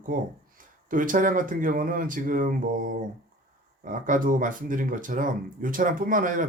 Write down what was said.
또 이 차량 같은 경우는 지금 뭐 아까도 말씀드린 것처럼 이 차량뿐만 아니라